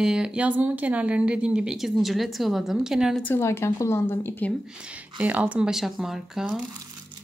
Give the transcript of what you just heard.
Yazmamın kenarlarını dediğim gibi iki zincirle tığladım. Kenarını tığlarken kullandığım ipim Altın Başak marka.